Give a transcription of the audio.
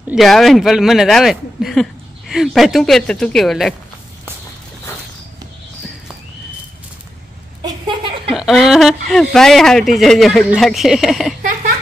જો આવે ને ભલે, મને તો આવે. ભાઈ તું પહેરતો તું કેવો લાગે? ભાઈ હાવ ટીચર જેવો જ લાગે.